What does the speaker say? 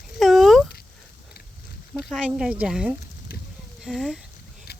Hello? Makain ka dyan? Ha?